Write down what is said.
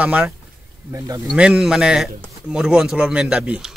আমাৰ মেইন মানে মধুপুৰ অঞ্চলৰ মেইন দাবী।